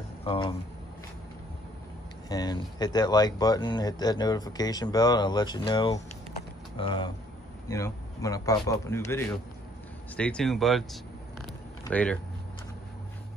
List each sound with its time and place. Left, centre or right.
0.2 s speech: centre
2.2 s speech: centre